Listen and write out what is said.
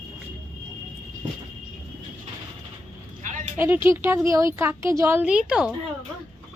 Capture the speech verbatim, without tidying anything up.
একটু ঠিকঠাক দিয়ে ওই কাককে জল দিই তো। হ্যাঁ বাবা।